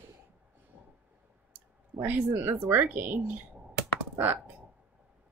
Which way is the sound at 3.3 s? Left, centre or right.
Right.